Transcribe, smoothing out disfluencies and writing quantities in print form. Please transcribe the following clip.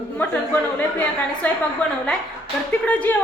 Mutton बनवलंय, प्रियंकाने स्वयंपाक बनवलाय. तर तिकडं जेवण.